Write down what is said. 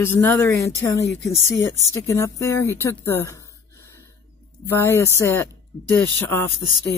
There's another antenna. You can see it sticking up there. He took the Viasat dish off the stand.